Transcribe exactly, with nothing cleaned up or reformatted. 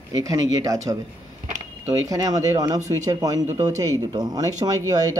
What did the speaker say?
এখানে গিয়ে টাচ হবে। তো এখানে আমাদের অন অফ সুইচের পয়েন্ট দুটো হচ্ছে এই দুটো। অনেক সময় কি হয়, এটা।